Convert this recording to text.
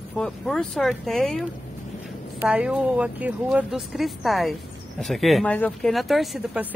Por sorteio, saiu aqui Rua dos Cristais. Essa aqui? Mas eu fiquei na torcida para ser.